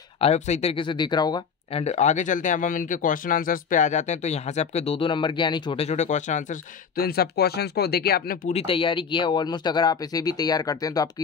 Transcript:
I hope सही तरीके से दिख रहा होगा। एंड आगे चलते हैं, अब हम इनके क्वेश्चन आंसर्स पे आ जाते हैं। तो यहाँ से आपके 2-2 नंबर के यानी छोटे छोटे क्वेश्चन आंसर्स, तो इन सब क्वेश्चंस को देखिए आपने पूरी तैयारी की है ऑलमोस्ट। अगर आप इसे भी तैयार करते हैं तो आपकी